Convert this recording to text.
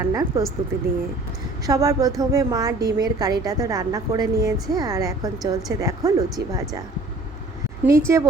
রান্নার প্রস্তুতি নিয়ে। সবার প্রথমে মা ডিমের কারিটা তো রান্না করে নিয়েছে, আর এখন চলছে দেখো লুচি ভাজা। নিচে।